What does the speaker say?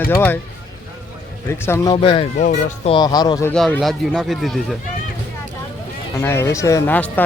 જવાય, રિક્ષામાં ન બે. બહુ રસ્તો સારો છે. જાવી લાદીઓ નાખી દીધી છે અને વૈસે નાસ્તા.